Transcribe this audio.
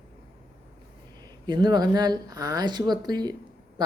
എന്ന് പറഞ്ഞാൽ ആശുപത്രി.